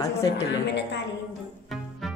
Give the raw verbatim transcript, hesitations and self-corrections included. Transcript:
അത് സെറ്റല്ലേ? ആമന്റെ തലയുണ്ട്.